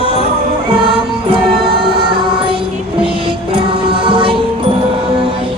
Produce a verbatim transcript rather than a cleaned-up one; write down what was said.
รำได้ รีดได้